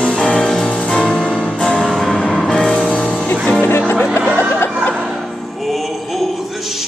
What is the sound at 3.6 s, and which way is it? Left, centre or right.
Music, left.